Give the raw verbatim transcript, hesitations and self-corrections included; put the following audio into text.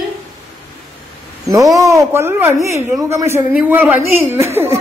No, ¿cuál albañil? Yo nunca mencioné ningún albañil.